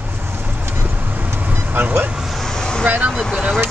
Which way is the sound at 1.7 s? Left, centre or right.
Right.